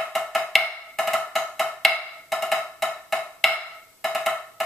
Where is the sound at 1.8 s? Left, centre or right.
Centre.